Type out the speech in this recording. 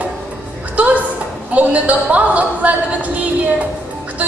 Хтось, мов недопалок, ледве тліє, хтось.